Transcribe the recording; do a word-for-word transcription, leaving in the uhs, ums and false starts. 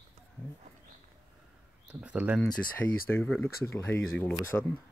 Don't know if the lens is hazed over, it looks a little hazy all of a sudden.